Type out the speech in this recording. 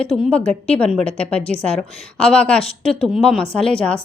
ತುಂಬ ಗಟ್ಟಿ ಬಂದ್ಬಿಡುತ್ತೆ ಪಜ್ಜಿ ಸಾರು. ಆವಾಗ ಅಷ್ಟು ತುಂಬ ಮಸಾಲೆ ಜಾಸ್ತಿ.